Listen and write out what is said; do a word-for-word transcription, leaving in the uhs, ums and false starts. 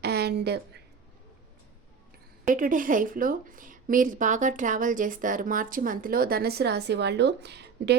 And day to day లైఫ్లో మీరు బాగా ట్రావెల్ చేస్తారు. మార్చి మంత్లో ధనుసు రాశి వాళ్ళు డే.